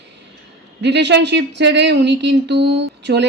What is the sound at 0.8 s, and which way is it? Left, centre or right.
Speech, right.